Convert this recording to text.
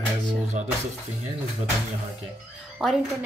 है वो ज़्यादा सस्ती हैं निस्बतन यहाँ के। और।